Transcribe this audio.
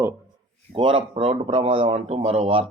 ఘోర రోడ్డు ప్రమాదం అంటూ మరో వార్త.